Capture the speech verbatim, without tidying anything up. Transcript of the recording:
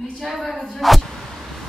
Нечаева.